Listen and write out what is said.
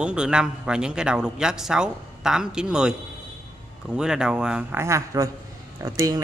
4 -5 và những cái đầu lục giác 6, 8, 9, 10 cùng với là đầu ấy ha. Rồi đầu tiên.